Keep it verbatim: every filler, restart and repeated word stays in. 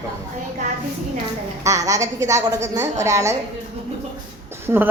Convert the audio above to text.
ആ, കാക്കച്ചിക്ക് ഇതാ കൊടുക്കുന്ന ഒരാൾ.